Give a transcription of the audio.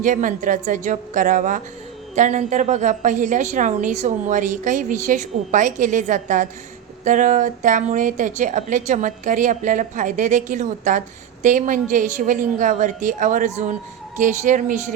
मंत्राचा जप करावा. त्यानंतर बघा, पहिल्या श्रावणी सोमवारी काही विशेष उपाय केले जातात, तर त्यामुळे त्याचे आपले चमत्कारी आपल्याला फायदे देखील होतात. ते म्हणजे शिवलिंगावरती आवर्जून केशर मिश्रित.